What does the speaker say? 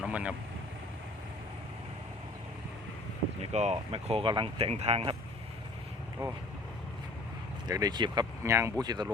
น้ำมันครับ นี่ก็แมคโครกำลังแต่งทางครับ โอ้ อยากได้คลิปครับยางบูชิตโล